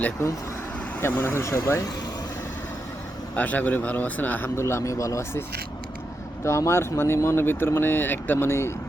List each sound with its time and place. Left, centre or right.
1.0 s speech: left
3.3 s a man's voice: left
4.4 s a man's voice: left
6.4 s speech: left